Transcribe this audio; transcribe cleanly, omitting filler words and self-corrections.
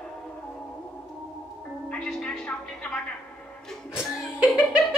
I just can't stop thinking about that.